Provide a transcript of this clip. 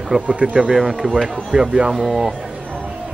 Ecco, la potete avere anche voi. Ecco, qui abbiamo.